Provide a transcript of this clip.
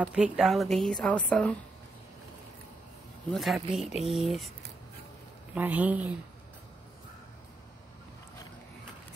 I picked all of these also. Look how big they is. My hand.